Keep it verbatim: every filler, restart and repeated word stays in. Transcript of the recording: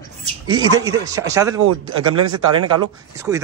इधर इधर शायद वो गमले में से तारे निकालो इसको इधर।